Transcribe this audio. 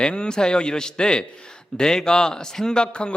맹세하여 이르시되 내가 생각한